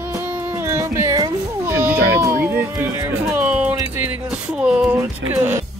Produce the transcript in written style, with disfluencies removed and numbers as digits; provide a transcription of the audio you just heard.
Root beer float. Float. He's eating this float. It's good.